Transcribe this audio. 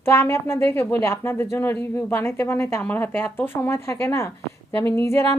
তো আমি আপনাদেরকে বলি, আপনাদের জন্য রিভিউ বানাইতে বানাইতে আমার হাতে এত সময় থাকে না যে আমি নিজে রান্না।